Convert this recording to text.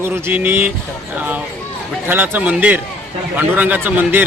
गुरुजींनी विठ्ठलाचं मंदिर, पांडुरंगाचं मंदिर.